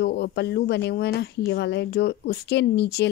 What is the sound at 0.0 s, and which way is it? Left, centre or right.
Speech, left.